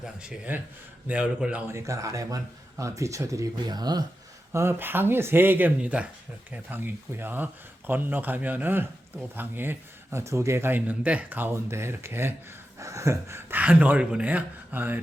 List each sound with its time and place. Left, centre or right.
0.0 s speech: centre
1.6 s speech: right
4.5 s speech: right
12.8 s a sound: right
13.6 s speech: centre